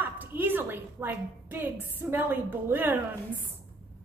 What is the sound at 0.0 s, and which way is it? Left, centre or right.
A woman's voice, right.